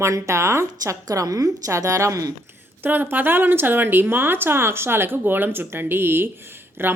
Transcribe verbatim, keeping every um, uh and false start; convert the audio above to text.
మంట, చక్రం, చదరం. తర్వాత పదాలను చదవండి. మా చ అక్షరాలకు గోళం చుట్టండి.